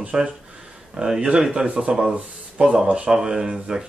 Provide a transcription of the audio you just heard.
6. Jeżeli to jest osoba spoza Warszawy, z